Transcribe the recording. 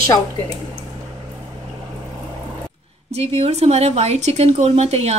Out करेंगे। जी viewers, हमारा white chicken korma तैयार।